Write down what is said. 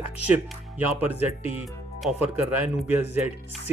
Flagship यहाँ पर ZTE offer कर रहा है Nubia Z6।